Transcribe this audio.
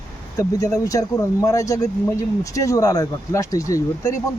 तब्येतीचा विचार करून मरायच्या गती म्हणजे स्टेजवर आला आहे, फक्त लास्ट स्टेजवर, तरी पण.